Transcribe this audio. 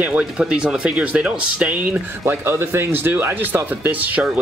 Can't wait to put these on the figures. They don't stain like other things do. I just thought that this shirt was